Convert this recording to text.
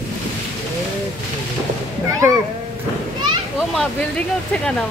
ও মা, বিল্ডিং উঠছে কেন?